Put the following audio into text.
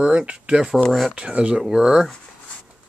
Deferent, as it were.